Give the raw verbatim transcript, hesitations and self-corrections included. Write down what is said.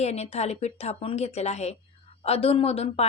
याने थालीपीठ थापून घेतलेलं आहे. अधूनमधून.